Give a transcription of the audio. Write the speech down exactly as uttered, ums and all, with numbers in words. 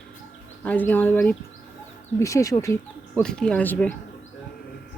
আজকে আমাদের বাড়ি বিশেষ অতিথি আসবে।